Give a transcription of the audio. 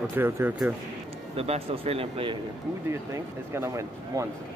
Okay. The best Australian player here. Who do you think is gonna win? One.